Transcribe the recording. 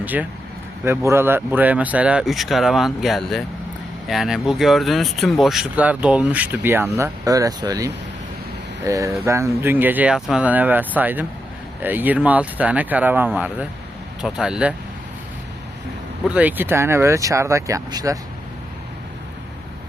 Ve buraya mesela 3 karavan geldi. Yani bu gördüğünüz tüm boşluklar dolmuştu bir anda. Öyle söyleyeyim. Ben dün gece yatmadan evvel saydım. 26 tane karavan vardı totalde. Burada iki tane böyle çardak yapmışlar.